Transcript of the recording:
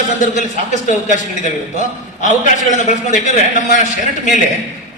ಸಂದರ್ಭದಲ್ಲಿ ಸಾಕಷ್ಟು ಅವಕಾಶಗಳಿದಾವೆ ಇವತ್ತು. ಆ ಅವಕಾಶಗಳನ್ನು ಬಳಸ್ಕೊಂಡು, ಯಾಕಂದ್ರೆ ನಮ್ಮ ಶರ್ಟ್ ಮೇಲೆ.